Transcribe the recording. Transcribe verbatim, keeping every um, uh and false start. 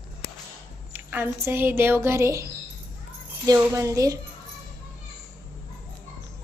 आमचं हे देवघर आहे, देव मंदिर.